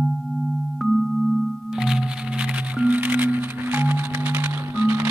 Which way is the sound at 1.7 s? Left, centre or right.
Centre.